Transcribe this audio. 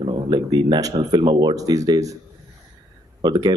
Like the National Film Awards these days, or the Kerala.